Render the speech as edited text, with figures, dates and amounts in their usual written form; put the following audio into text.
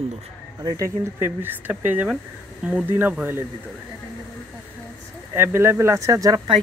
সুন্দর। আর এটা কিন্তু ফেব্রিক্সটা পেয়ে যাবেন মদিনা ভয়েলের ভিতরে, অ্যাভেলেবেল আছে। আর যারা